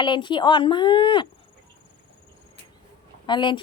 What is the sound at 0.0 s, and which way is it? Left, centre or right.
Speech, centre.